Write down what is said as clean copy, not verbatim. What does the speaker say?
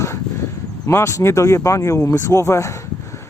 Masz niedojebanie umysłowe.